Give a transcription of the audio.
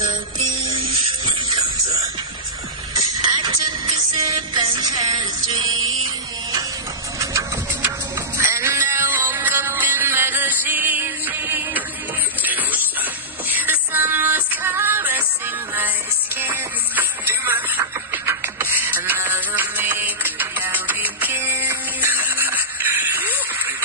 Again. Me encanta. I took a sip and had a dream. And I woke up in Medellin. The sun was caressing my skin. Another me could now begin.